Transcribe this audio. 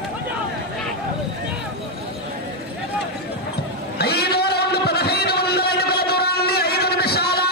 ఐదో రౌండ్ 1500 అడుగుల దూరాన్ని 5 నిమిషాల.